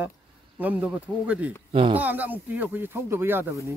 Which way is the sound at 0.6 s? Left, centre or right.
Centre.